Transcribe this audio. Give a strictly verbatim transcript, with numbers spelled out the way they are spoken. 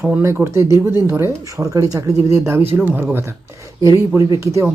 সমন্বয় করতে দীর্ঘদিন ধরে সরকারি চাকরিজীবীদের দাবি ছিল মহার্ঘ ভাতা। এরই পরিপ্রেক্ষিতে।